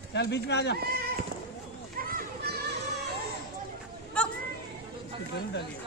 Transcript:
चल बीच में आ जा। जरूर डालिए।